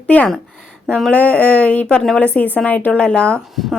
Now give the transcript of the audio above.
ാണ്. നമ്മൾ ഈ പറഞ്ഞ പോലെ സീസണായിട്ടുള്ള എല്ലാ